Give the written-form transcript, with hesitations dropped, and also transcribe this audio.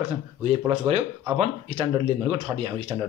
हो, यही प्लस गऱ्यो upon standard length भनेको 30 हाम्रो स्ट्यान्डर्ड।